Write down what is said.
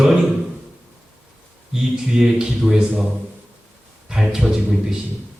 Learning. 이 뒤에 기도에서 밝혀지고 있듯이.